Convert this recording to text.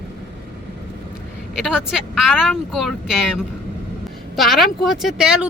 এটা হচ্ছে আরামকোর ক্যাম্প। তো আরামকো হচ্ছে তেল।